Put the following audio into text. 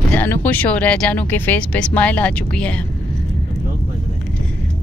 जानू खुश हो रहा है, जानू के फेस पे स्माइल आ चुकी है।